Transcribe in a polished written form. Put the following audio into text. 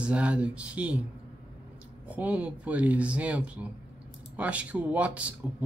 Aqui, como por exemplo, eu acho que o What.